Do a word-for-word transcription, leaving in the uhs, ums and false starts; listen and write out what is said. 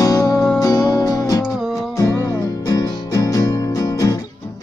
(no speech)